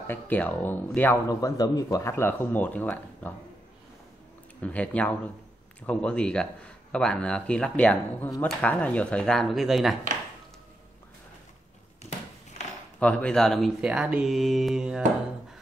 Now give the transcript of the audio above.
Cái kiểu đeo nó vẫn giống như của HL01 các bạn. Đó, hệt nhau thôi, không có gì cả. Các bạn khi lắp đèn cũng mất khá là nhiều thời gian với cái dây này. Rồi bây giờ là mình sẽ đi.